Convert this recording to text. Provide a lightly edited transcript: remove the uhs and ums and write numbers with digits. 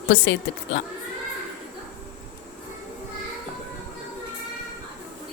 உப்பு சேர்த்துக்கலாம்.